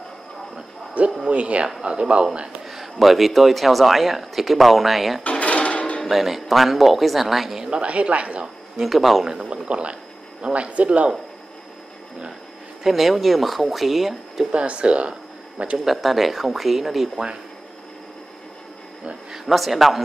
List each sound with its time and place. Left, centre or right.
1.2 s a woman's voice: right
2.6 s speech: centre
5.4 s music: left
6.0 s speech: centre
7.8 s a woman's voice: right
8.7 s speech: centre
9.5 s a woman's voice: right
12.8 s speech: centre
14.5 s speech: right
15.8 s speech: centre
19.3 s speech: centre